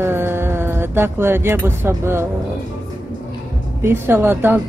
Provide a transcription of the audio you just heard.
Dakle, njemu sam pisala da li